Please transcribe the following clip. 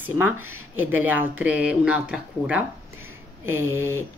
E delle altre, un'altra cura.